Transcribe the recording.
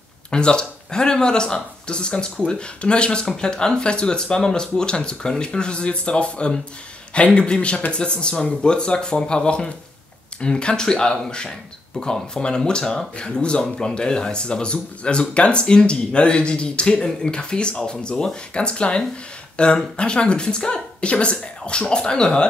Und sagt, hör dir mal das an, das ist ganz cool. Dann höre ich mir das komplett an, vielleicht sogar zweimal, um das beurteilen zu können. Und ich bin jetzt darauf hängen geblieben. Ich habe jetzt letztens zu meinem Geburtstag vor ein paar Wochen ein Country-Album geschenkt bekommen von meiner Mutter. Kaluza und Blondell heißt es, aber super, also ganz Indie, ne? Die treten in Cafés auf und so, ganz klein. Habe ich mal angehört, ich find's geil. Ich habe es auch schon oft angehört.